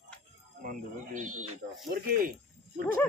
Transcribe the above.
মুরগি।